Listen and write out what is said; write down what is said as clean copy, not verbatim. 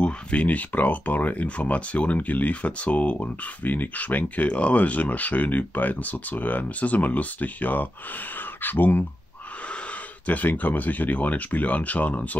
Wenig brauchbare Informationen geliefert so und wenig Schwenke, aber es ist immer schön, die beiden so zu hören. Es ist immer lustig, ja. Schwung. Deswegen kann man sich ja die Hornet-Spiele anschauen und